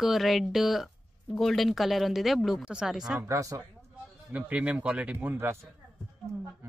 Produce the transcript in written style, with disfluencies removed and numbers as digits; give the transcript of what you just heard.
Red, golden colour ಒಂದಿದೆ, blue ಸಾರಿ sir. Brasso, ಇದು premium quality Moon brasso.